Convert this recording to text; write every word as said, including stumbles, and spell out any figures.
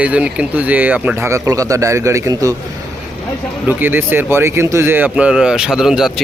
এই জন্য কিন্তু যে আপনার ঢাকা কলকাতা ডাইরেক্ট গাড়ি কিন্তু ঢুকিয়ে দিচ্ছে। এরপরেই কিন্তু যে আপনার সাধারণ যাত্রী।